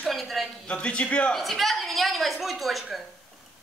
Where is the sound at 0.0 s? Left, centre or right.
Centre.